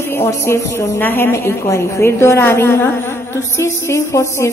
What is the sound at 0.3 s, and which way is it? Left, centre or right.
A woman's voice, left.